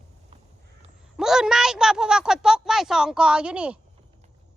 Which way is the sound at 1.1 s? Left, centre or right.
Centre.